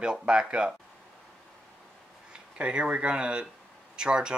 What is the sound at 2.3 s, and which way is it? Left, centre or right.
Speech, right.